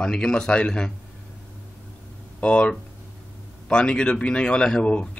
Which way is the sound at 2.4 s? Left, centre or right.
Centre.